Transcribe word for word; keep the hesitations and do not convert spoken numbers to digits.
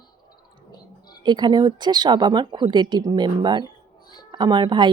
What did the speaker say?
এখানে হচ্ছে সব আমার খুদে টিম মেম্বার, আমার ভাই।